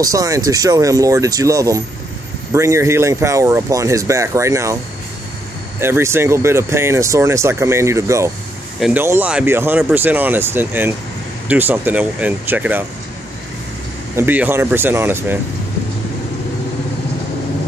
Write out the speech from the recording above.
Sign to show him, Lord, that you love him. Bring your healing power upon his back right now. Every single bit of pain and soreness, I command you to go. And don't lie, be 100% honest and do something and check it out. And be 100% honest, man.